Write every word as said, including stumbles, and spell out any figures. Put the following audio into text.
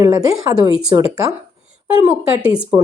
ഉള്ളത് അത് ഒഴിച്ചു കൊടുക്കാം. ഒരു മുക്കാൽ ടീസ്പൂൺ.